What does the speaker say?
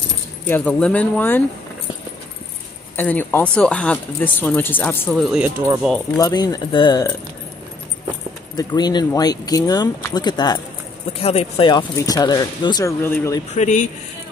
You have the lemon one. And then you also have this one, which is absolutely adorable. Loving the green and white gingham. Look at that. Look how they play off of each other. Those are really, really pretty.